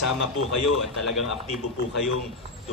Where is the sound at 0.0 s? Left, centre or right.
Left.